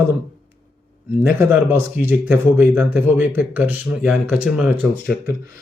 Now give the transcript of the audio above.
Ne kadar baskı yiyecek Tefo Bey'den. Tefo Bey pek karışma, yani kaçırmamaya çalışacaktır.